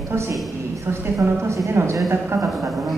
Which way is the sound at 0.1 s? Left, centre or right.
Right.